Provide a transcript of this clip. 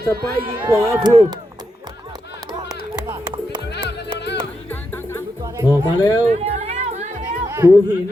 สไปยิงขวาพูด ออกมาแล้ว ภูหิน